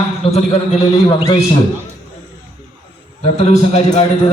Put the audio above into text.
नूतनीकरण केलेली वाघजाई शीळ रत्नागिरी संघाची गाडी.